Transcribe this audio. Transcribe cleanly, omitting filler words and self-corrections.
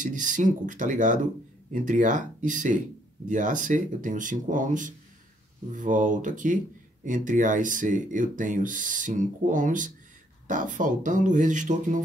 De 5, que está ligado entre A e C. De A a C eu tenho 5 ohms. Volto aqui. Entre A e C eu tenho 5 ohms. Tá faltando o resistor que não